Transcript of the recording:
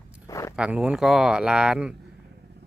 ฝั่งนู้นก็ร้าน